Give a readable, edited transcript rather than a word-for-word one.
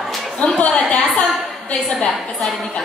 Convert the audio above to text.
Împărăteasa, dă-i să bea, că s-a ridicat.